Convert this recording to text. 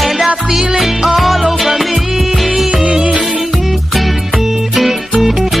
And I feel it all over me.